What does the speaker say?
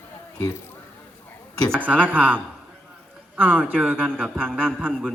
เขต จากสารคาม อ้าวเจอกันกับทางด้านท่านบุญ